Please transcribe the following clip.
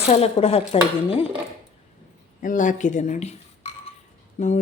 ಮಸಾಲೆ ಕೂಡ ಹಾಕ್ತಾಯಿದ್ದೀನಿ. ಎಲ್ಲ ಹಾಕಿದೆ ನೋಡಿ. ನಾವು.